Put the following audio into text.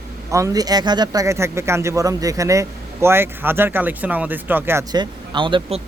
Only 1000 টাকায় থাকবে কাঞ্জিভরম, যেখানে কয়েক হাজার কালেকশন আমাদের স্টকে আছে। আমাদের।